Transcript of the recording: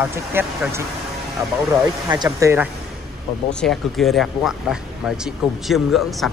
Check test cho chị ở mẫu RX 200T này, một mẫu xe cực kỳ đẹp đúng không ạ? Đây, mời chị cùng chiêm ngưỡng sản.